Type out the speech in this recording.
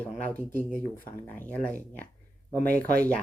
ของเราจริงๆจะอยู่ฝั่งไหนอะไรอย่างเงี้ยก็ไม่ค่อยอยาก